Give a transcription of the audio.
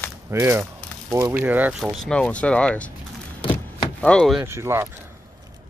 Yeah, boy, we had actual snow instead of ice. Oh, and she's locked.